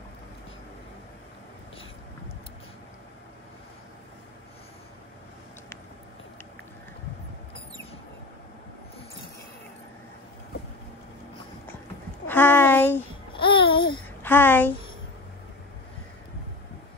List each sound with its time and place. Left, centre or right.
12.3 s a sound: centre
13.3 s babbling: centre
14.2 s speech: centre